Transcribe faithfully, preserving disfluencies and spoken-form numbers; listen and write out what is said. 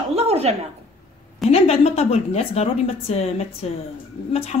الله ونرجع معكم. هنا من بعد ما طابوا البنات ضروري ما ما ما.